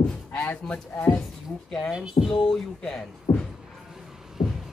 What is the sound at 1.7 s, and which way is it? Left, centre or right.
Speech, centre.